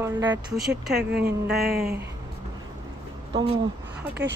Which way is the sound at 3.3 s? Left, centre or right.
Centre.